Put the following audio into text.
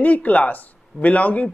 Any class belonging.